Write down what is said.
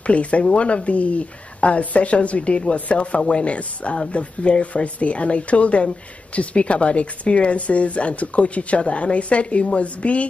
Place. And one of the sessions we did was self-awareness the very first day. And I told them to speak about experiences and to coach each other. And I said it must be